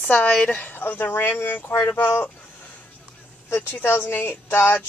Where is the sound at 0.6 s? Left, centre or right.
Left.